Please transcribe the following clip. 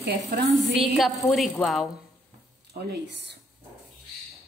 Quer franzir. Fica por igual. Olha isso.